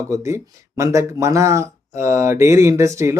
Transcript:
కొద్దీ మన డైరీ ఇండస్ట్రీలో.